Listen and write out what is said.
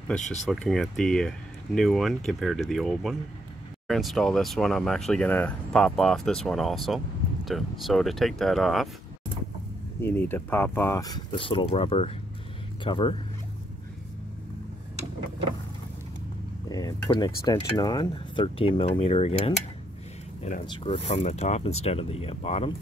That's just looking at the new one compared to the old one. To install this one, I'm actually going to pop off this one also. So to take that off, you need to pop off this little rubber cover and put an extension on, 13 millimeter again, and unscrew it from the top instead of the bottom.